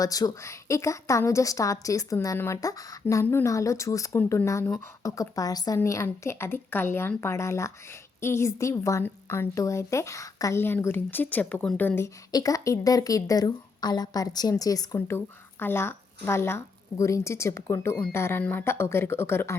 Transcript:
ఇక తనుజ స్టార్ట్ చేస్తుందన్నమాట. నన్ను నాలో చూసుకుంటున్నాను ఒక పర్సన్ని అంటే అది Kalyan Padala is the one అంటూ అయితే కళ్యాణ్ గురించి చెప్పుకుంటుంది. ఇక ఇద్దరికి ఇద్దరు అలా పరిచయం చేసుకుంటూ అలా వాళ్ళ గురించి చెప్పుకుంటూ ఉంటారనమాట ఒకరికి ఒకరు.